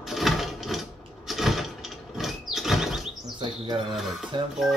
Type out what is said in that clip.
Looks like we got another temple.